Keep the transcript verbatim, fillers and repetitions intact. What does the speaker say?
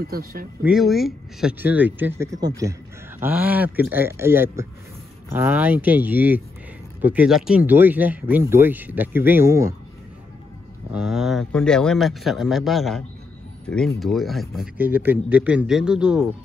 Tá certo. mil e setecentos e oitenta, o que acontece? Ah, porque... É, é, é, ah, entendi. Porque lá tem dois, né? Vem dois. Daqui vem uma. Ah, quando é um é mais, é mais barato. Vem dois. Ai, mas porque depend, dependendo do...